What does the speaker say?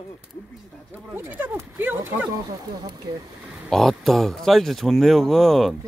어떻게 잡아? 얘 어떻게 잡아? 아따, 사이즈 좋네요, 그건.